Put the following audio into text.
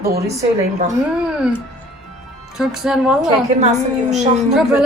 Doğruyu söyleyin bak. Çok güzel valla. Keki nasıl, yumuşak mı? Çok böyle.